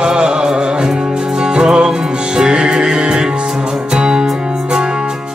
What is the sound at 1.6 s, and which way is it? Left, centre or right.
Music, right.